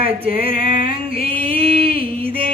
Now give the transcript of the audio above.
Bajrangi.